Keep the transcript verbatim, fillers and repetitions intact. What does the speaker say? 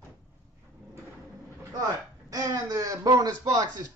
All right, and the bonus box is